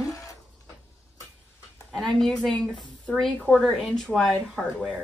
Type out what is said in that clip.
And I'm using 3/4 inch wide hardware.